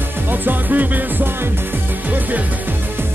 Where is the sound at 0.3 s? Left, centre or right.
Right.